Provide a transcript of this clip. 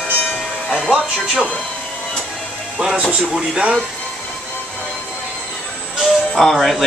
And watch your children. Para su seguridad. All right,